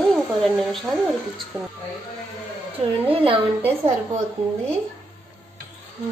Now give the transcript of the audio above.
ఇంకో 2 నిమిషాలు ఉడికించుకుందాం. చూడండి, ఇలా ఉంటే సరిపోతుంది.